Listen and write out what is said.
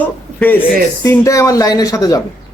Phase, তিনটাই আমার লাইনের সাথে যাবে।